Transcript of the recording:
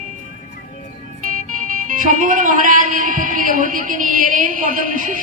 শম্ভুমুনি মহারাজ নিজ পুত্রী দেবহূতিকে নিয়ে এলেন কর্দম।